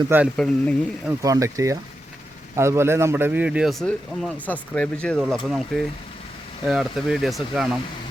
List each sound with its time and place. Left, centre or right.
0.1 s speech: centre
1.0 s speech: centre